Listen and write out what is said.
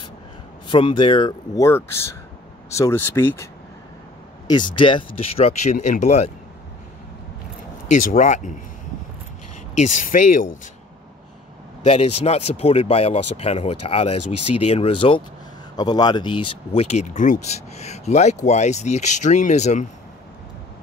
From their works, so to speak, is death, destruction, and blood, is rotten, is failed, that is not supported by Allah subhanahu wa ta'ala, as we see the end result of a lot of these wicked groups. Likewise, the extremism